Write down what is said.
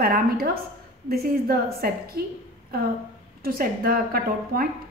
Parameters. This is the set key to set the cutout point.